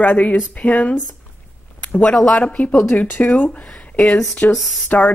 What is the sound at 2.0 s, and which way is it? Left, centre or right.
Speech, centre.